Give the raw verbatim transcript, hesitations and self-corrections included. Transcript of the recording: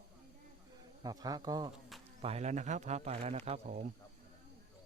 อ่ะพระก็ไปแล้วนะครับ พระไปแล้วนะครับผม